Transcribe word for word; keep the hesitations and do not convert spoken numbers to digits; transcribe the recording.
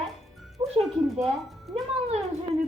Bu şekilde limonların suyunu.